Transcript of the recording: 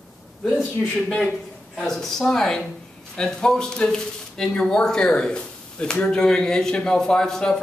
This you should make as a sign and post it in your work area. If you're doing HTML5 stuff.